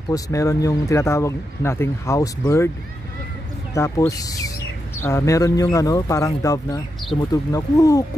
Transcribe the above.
Tapos meron yung tinatawag nating house bird. Tapos meron yung ano, parang dove na tumutug na.